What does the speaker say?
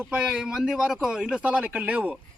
30 మంది వరకు ఇల్లు స్థలాలు ఇక్కడ లేవు.